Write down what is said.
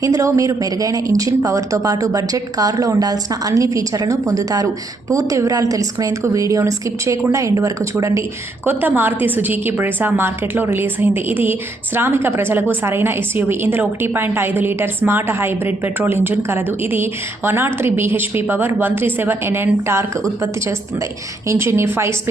ఇందులో మీరు మెరుగైన ఇంజిన్ పవర్తో పాటు బడ్జెట్ కారులో ఉండాల్సిన అన్ని ఫీచర్లను పొందుతారు. పూర్తి వివరాలు తెలుసుకునేందుకు వీడియోను స్కిప్ చేయకుండా ఎండ్ వరకు చూడండి. కొత్త మారుతి సుజుకి బ్రెజా మార్కెట్లో రిలీజ్ అయింది. ఇది శ్రామిక ప్రజలకు సరైన ఎస్యూవీ. ఇందులో 1.5 litre smart hybrid petrol engine కలదు. ఇది 103 BHP power, 137 NM torque ఉత్పత్తి చేస్తుంది. ఇంజిన్ని 5 స్పీడ్.